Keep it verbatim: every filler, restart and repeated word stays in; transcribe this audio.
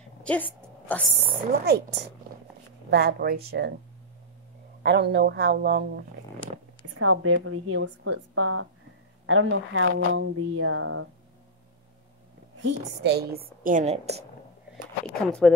Just a slight vibration. I don't know how long. It's called Beverly Hills Foot Spa. I don't know how long the uh, heat stays in it. It comes with